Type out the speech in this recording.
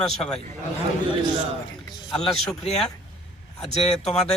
সবাই আল্লাহর শুকরিয়া যে তোমাদের।